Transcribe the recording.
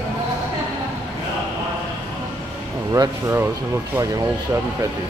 Retro, it looks like an old 750.